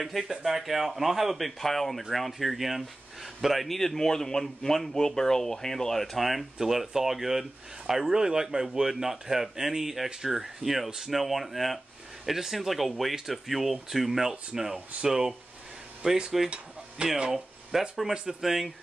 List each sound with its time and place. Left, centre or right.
0.0 s a man's voice: centre
6.1 s speech: centre
14.3 s speech: centre
17.3 s a sound: centre
18.4 s speech: centre